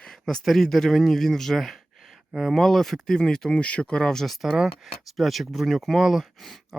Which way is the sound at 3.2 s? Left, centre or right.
Left.